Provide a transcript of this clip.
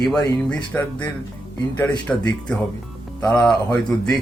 এবার ইনভেস্টারদের ইন্টারেস্টটা দেখতে হবে, তারা হয়তো।